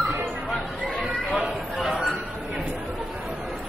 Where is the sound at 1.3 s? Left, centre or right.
Centre.